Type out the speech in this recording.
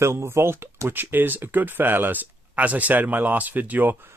Filmvault, which is Goodfellas. As I said in my last video,